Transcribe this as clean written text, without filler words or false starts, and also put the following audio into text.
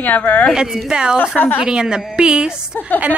Ever. It's Belle from Beauty and the Beast. And